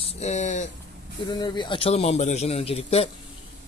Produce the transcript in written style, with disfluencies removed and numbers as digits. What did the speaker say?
Ürünü bir açalım ambalajını öncelikle.